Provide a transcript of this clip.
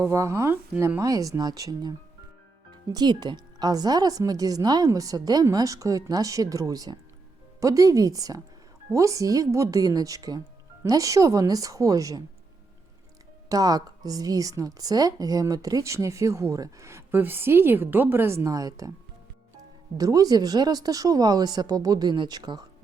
Вага не має значення. Діти, а зараз ми дізнаємося, де мешкають наші друзі. Подивіться, ось їх будиночки. На що вони схожі? Так, звісно, це геометричні фігури. Ви всі їх добре знаєте. Друзі вже розташувалися по будиночках.